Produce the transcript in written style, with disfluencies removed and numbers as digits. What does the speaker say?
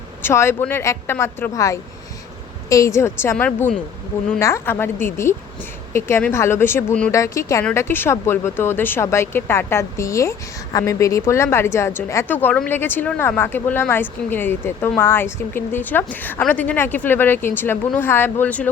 ছয় বোনের একটা মাত্র ভাই। এই যে হচ্ছে আমার বুনু, বুনু না আমার দিদি, একে আমি ভালোবেসে বুনু ডাকি, কেন ডাকি সব বলবো। তো ওদের সবাইকে টাটা দিয়ে আমি বেরিয়ে পড়লাম বাড়ি যাওয়ার জন্য। এত গরম লেগেছিলো না, মাকে বললাম আইসক্রিম কিনে দিতে, তো মা আইসক্রিম কিনে দিয়েছিল। আমরা তিনজন একই ফ্লেভারের কিনছিলাম। বুনু হ্যাঁ বলছিল।